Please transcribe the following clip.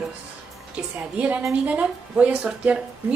Que se adhieran a mi canal, voy a sortear mi